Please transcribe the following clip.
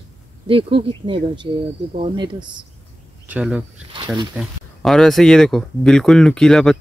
देखो कितने बजे अभी, 9:45। चलो फिर चलते हैं। और वैसे ये देखो बिल्कुल नुकीला।